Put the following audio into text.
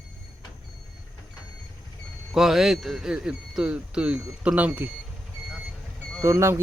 এই তুই, তোর নাম কি? তোর নাম কি?